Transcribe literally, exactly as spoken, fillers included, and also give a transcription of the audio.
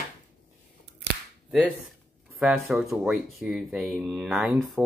This fast charger right here is a nine four.